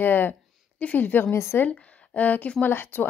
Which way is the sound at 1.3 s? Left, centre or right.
Left.